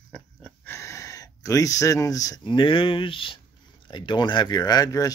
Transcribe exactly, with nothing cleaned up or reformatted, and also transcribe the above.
Gleason's News. I don't have your address.